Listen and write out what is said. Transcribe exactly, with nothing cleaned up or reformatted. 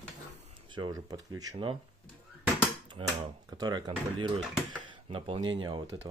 Все уже подключено, которая контролирует наполнение вот этого.